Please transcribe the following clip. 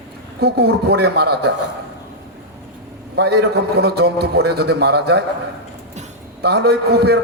কুকুর পড়ে মারা যায় বা এরকম কোনো জন্তু পড়ে যদি মারা যায়, তাহলে ওই কূপের